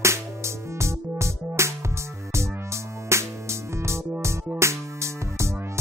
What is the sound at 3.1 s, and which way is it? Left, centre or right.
Music, right.